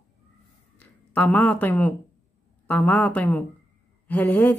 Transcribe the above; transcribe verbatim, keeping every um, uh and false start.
طماطم، طماطم. هل هذه؟